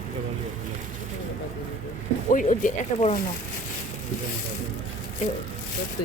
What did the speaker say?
ওই একটা বড় না।